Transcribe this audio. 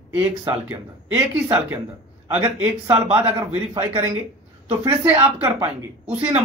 एक साल के अंदर, एक ही साल के अंदर। अगर एक साल बाद अगर वेरीफाई करेंगे तो फिर से आप कर पाएंगे उसी नंबर।